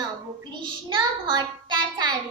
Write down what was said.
Nabakrishna Bhattacharya.